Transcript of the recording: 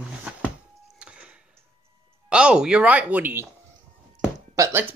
Oh, you're right, Woody. But let's